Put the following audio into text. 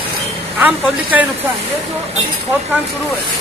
आम पब्लिक का ये नुकसान। ये जो अभी खोद काम शुरू है।